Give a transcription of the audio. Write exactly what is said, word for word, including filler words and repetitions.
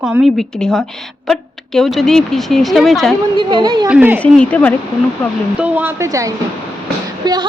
কমই বিক্রি হয়, বাট কেউ যদি পিস হিসাবে চায় তো সে নিতে পারে, কোনো প্রবলেম। तो वहाँ पे जाएंगे।